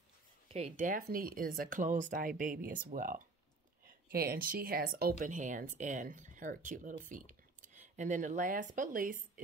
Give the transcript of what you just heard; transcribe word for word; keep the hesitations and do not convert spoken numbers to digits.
Okay, Daphne is a closed eye baby as well. Okay, and she has open hands and her cute little feet. And then the last but least